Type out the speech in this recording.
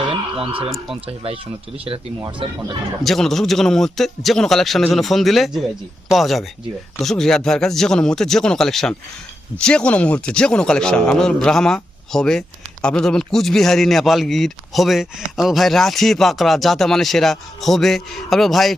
717502239, সেটা তিন WhatsApp contact number. যে কোনো দর্শক যে কোনো মুহূর্তে যে কোনো কালেকশনের জন্য ফোন দিলে জি ভাই, জি। পাওয়া যাবে। জি ভাই। দর্শক, রিয়াদ ভাইয়ের কাছে যে কোনো মুহূর্তে যে কোনো কালেকশন, যে কোনো মুহূর্তে যে কোনো কালেকশন, আপনাদের ব্রাহ্মা হবে, আপনাদের ধরবেন কুচবিহারি নেপাল গির হবে, ভাই রাথি পাকড়া যাতে মানে সেরা হবে, আপনার ভাই।